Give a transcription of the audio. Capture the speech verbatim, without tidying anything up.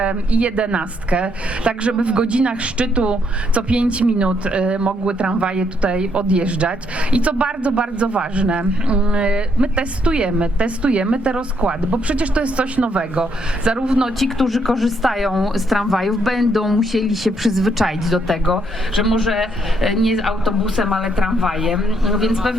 I jedenastkę, tak żeby w godzinach szczytu co pięć minut mogły tramwaje tutaj odjeżdżać. I co bardzo, bardzo ważne, my testujemy, testujemy te rozkłady, bo przecież to jest coś nowego. Zarówno ci, którzy korzystają z tramwajów, będą musieli się przyzwyczaić do tego, że może nie z autobusem, ale tramwajem, więc pewnie